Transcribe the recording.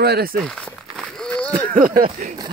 Right, I say.